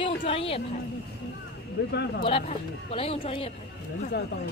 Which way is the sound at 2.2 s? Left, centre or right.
Left.